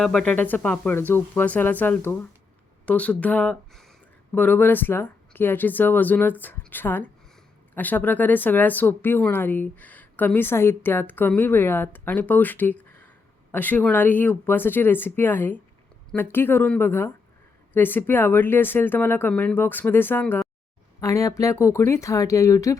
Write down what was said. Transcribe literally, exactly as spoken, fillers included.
बटाट्याचा पापड जो उपवासाला चालतो तो सुद्धा बरोबर असला की याची चव अजूनच छान. अशा प्रकारे सगळ्यात सोपी होणारी, कमी साहित्यात, कमी वेळात आणि पौष्टिक अशी होणारी ही उपवासाची रेसिपी आहे. नक्की करून बघा. रेसिपी आवडली असेल तर मला कमेंट बॉक्समध्ये सांगा आणि आपल्या कोकणी थाट या यूट्यूब.